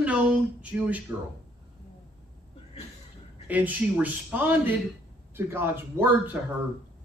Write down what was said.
Unknown Jewish girl. And she responded to God's word to her.